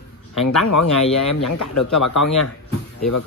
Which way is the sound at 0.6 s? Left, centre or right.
Left.